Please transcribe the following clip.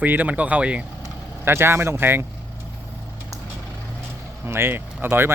ฟรีแล้วมันก็เข้าเอง ช้าๆไม่ต้องแทง นี่เอาต่อยไป